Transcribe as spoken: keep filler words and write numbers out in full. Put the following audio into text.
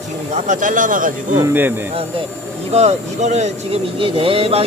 지금 이거 아까 잘라놔가지고. 음, 네네. 아, 근데 이거, 이거를 지금 이게 네.